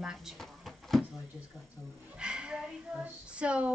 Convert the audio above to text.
Much. So I just got some. So.